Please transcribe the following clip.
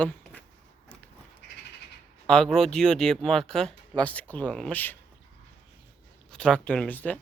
Agrodio diye bir marka lastik kullanılmış bu traktörümüzde.